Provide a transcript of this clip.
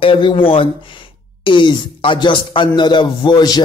Everyone is just another version.